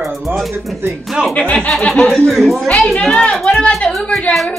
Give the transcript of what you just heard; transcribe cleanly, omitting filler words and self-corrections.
A lot of different things. No. Hey, no. What about the Uber driver who